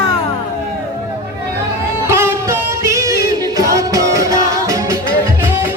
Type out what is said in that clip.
কতদিন কত রাত।